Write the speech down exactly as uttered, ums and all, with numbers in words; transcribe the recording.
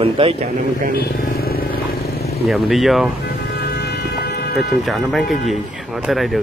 Mình tới chợ Nam Căng, giờ mình đi vô coi trong chợ nó bán cái gì. Ở tới đây đường.